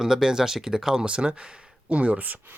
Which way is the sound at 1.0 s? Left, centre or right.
Right.